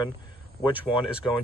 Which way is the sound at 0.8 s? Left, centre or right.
Centre.